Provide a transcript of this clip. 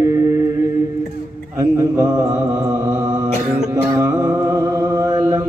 अनवार का।